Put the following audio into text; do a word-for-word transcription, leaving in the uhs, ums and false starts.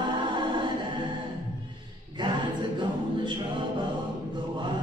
God's gonna trouble the water.